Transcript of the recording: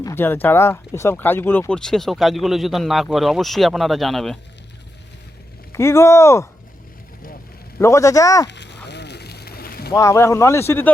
যারা যারা এসব কাজগুলো করছে, এসব কাজগুলো যদি না করে, অবশ্যই আপনারা জানাবে। কি গো লোক চাচা, বাবা, এখন নলেজ সিটি তো।